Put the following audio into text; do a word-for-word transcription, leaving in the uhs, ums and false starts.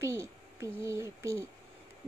Pea, P E A, pea.